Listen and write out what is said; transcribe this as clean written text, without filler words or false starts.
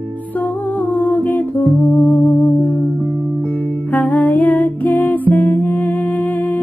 속에도 하얗게.